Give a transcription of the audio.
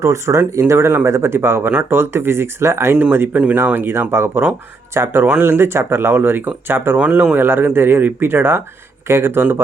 12th student, இந்த விட நம்ம எதை பற்றி பார்க்க போகிறோம்னா 12th ஃபிசிக்ஸில் 5 மதிப்பெண் வினா வங்கி தான் பார்க்க போகிறோம். சாப்டர் 1லேருந்து சாப்டர் 11 வரைக்கும். சாப்டர் 1ல் உங்கள் எல்லாருக்கும் தெரியும், ரிப்பீட்டடாக கேட்குறது வந்து.